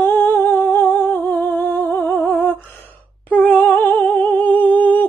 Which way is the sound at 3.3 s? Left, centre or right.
Left.